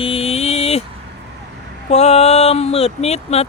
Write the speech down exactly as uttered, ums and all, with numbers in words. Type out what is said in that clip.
ความมืดมิดมา